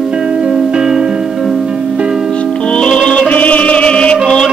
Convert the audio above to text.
Stu vico.